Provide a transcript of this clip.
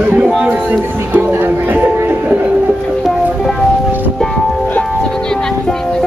Not too expensive. So we're going back to.